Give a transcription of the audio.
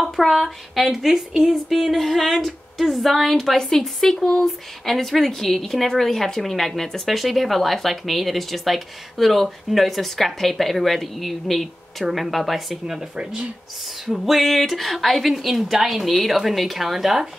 Opera, and this has been hand designed by Sequels, and it's really cute. You can never really have too many magnets, especially if you have a life like me that is just like little notes of scrap paper everywhere that you need to remember by sticking on the fridge. Sweet! I've been in dire need of a new calendar.